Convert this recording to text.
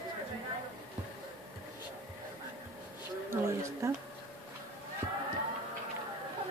Ahí está.